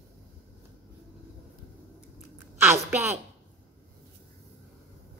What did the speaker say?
Aspect.